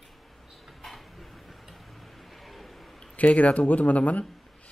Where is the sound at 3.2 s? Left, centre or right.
Left.